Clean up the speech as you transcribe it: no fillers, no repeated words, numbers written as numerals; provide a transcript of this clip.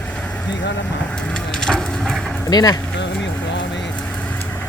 นี่เขารับเหมา อันนี้นะ เออมีหกล้อมี